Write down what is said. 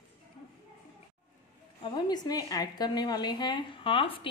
अब हम इसमें ऐड करने वाले हैं हाफ।